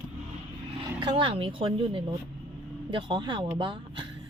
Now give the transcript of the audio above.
ข้างหลังมีคนอยู่ในรถ เดี๋ยวเขาหาว่าบ้า